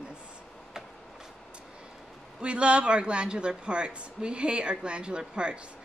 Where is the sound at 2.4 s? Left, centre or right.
Right.